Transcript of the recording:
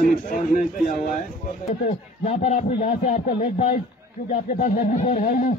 Organise किया हुआ है। तो यहाँ पर आपको, यहाँ से आपको लेग बाइट, क्योंकि आपके पास लेग बिफोर है ही नहीं।